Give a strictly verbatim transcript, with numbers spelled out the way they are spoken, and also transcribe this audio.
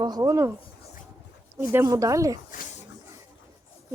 Вагону. Йдемо далі.